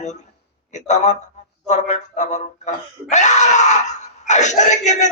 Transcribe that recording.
কিন্তু আমার ধর্মের তাবারুক।